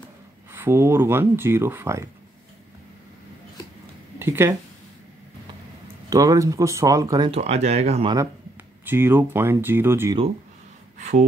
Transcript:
4105, ठीक है। तो अगर इसको सॉल्व करें तो आ जाएगा हमारा 0.00।